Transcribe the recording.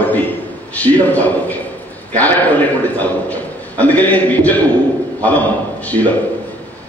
కాబట్టి శీలం చాలా ముఖ్యం, క్యారెక్టర్ అనేటువంటి చాలా ముఖ్యం. అందుకనే విద్యకు ఫలం శీలం.